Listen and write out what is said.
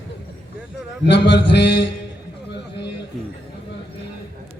Number 3.